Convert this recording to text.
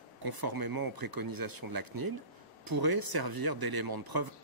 Conformément aux préconisations de la CNIL, pourrait servir d'élément de preuve.